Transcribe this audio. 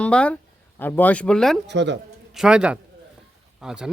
Number. আর বয়স বললেন? 6 দাঁত। 6 দাঁত। আচ্ছা।